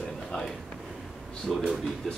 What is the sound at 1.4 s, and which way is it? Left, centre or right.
Speech, centre.